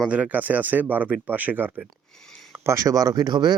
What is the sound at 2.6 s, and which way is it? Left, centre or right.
Speech, right.